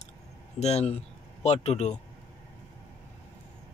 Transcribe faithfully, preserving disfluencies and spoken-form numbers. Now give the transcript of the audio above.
Then what to do?